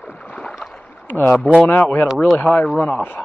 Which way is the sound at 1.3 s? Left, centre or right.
Centre.